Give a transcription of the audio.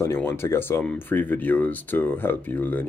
And you want to get some free videos to help you learn